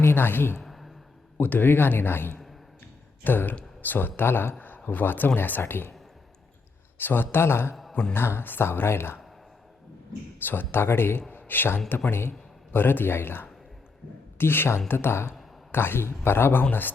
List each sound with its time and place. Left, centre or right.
0.0 s a woman's voice: left
0.6 s a sound: centre
1.4 s speech: left
4.2 s speech: left
4.9 s speech: left
7.0 s speech: left
10.4 s speech: left
11.3 s a sound: left
11.9 s speech: left